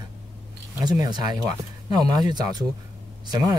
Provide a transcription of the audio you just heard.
那就没有差异化。那我们要去找出什么样的